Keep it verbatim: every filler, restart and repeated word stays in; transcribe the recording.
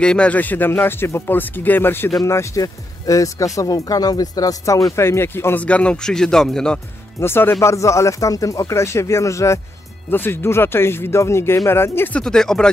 Gamerze siedemnaście, bo polski Gamer siedemnaście y, skasował kanał, więc teraz cały fame, jaki on zgarnął, przyjdzie do mnie. No, no sorry bardzo, ale w tamtym okresie wiem, że dosyć duża część widowni gamera, nie chcę tutaj obrazić.